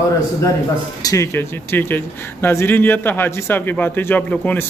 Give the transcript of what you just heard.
और सूदानी बस। ठीक है जी, ठीक है जी। नाज़रीन, ये था हाजी साहब की बातें जो आप लोगों ने।